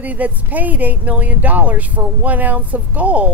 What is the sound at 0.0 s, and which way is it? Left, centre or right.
Speech, right.